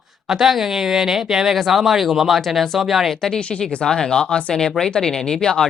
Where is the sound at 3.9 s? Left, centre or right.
Left.